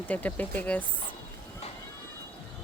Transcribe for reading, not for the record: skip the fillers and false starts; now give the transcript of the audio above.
একটা পেঁপে গাছ।